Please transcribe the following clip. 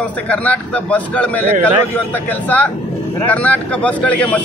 ಸಂಸ್ಥೆ ಕರ್ನಾಟಕದ ಬಸ್ಗಳ ಮೇಲೆ ಕಲ್ಲೊಗೆಯುವಂತ ಕೆಲಸ, ಕರ್ನಾಟಕ ಬಸ್ಗಳಿಗೆ.